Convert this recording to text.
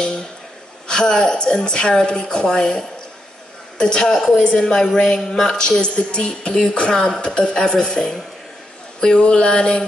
Hurt and terribly quiet. The turquoise in my ring matches the deep blue cramp of everything. We're all learning.